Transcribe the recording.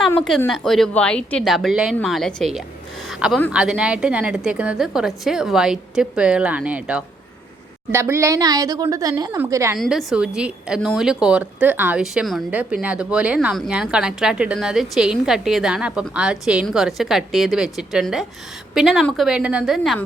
നമുക്കിന്ന് ഒരു white double line മാല ചെയ്യാം. അപ്പം അതിനായിട്ട് ഞാൻ എടുത്തേക്കുന്നത് കുറച്ച് വൈറ്റ് പേളാണ് കേട്ടോ. ഡബിൾ ലൈൻ ആയതുകൊണ്ട് തന്നെ നമുക്ക് രണ്ട് സൂചി നൂല് കോർത്ത് ആവശ്യമുണ്ട്. പിന്നെ അതുപോലെ ഞാൻ കണക്ടറായിട്ട് ഇടുന്നത് ചെയിൻ കട്ട് ചെയ്താണ്. അപ്പം ആ ചെയിൻ കുറച്ച് കട്ട് ചെയ്ത് വെച്ചിട്ടുണ്ട്. പിന്നെ നമുക്ക് വേണ്ടുന്നത് നമ്പർ